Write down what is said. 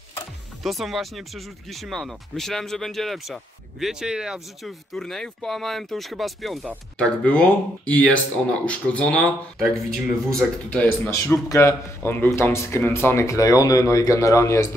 To są właśnie przerzutki Shimano. Myślałem, że będzie lepsza. Wiecie, ile ja w życiu turnejów połamałem? To już chyba z piąta. Tak było i jest ona uszkodzona. Tak widzimy, wózek tutaj jest na śrubkę. On był tam skręcany, klejony, no i generalnie jest